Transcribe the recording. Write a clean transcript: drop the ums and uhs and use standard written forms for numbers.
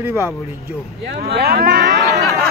Ba bulijjo.